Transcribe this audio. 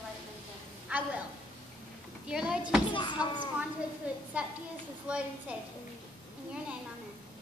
I will. Dear Lord Jesus, help Squanto to accept you as his Lord and Savior. In your name, amen.